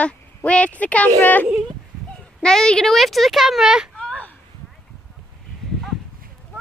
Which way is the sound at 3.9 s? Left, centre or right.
Centre.